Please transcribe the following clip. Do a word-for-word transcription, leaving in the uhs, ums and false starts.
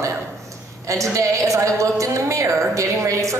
Them. And today, as I looked in the mirror, getting ready for